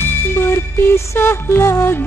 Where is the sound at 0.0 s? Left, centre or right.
Left.